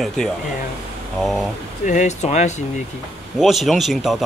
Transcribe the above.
就对啊。嘿啊。哦。这彼线仔先入去。我是拢先沓沓。